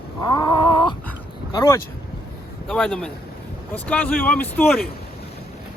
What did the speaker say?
А-а-а. Короче, давай до мене. Розказую вам історію.